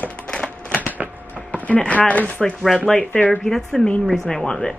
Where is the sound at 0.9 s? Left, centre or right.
Right.